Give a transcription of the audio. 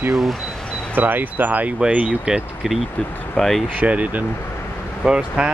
You drive the highway, you get greeted by Sherridon firsthand.